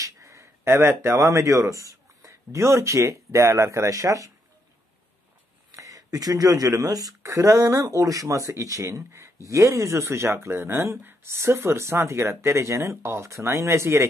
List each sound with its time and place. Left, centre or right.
0.0 s speech: right
5.7 s speech: right
7.3 s speech: right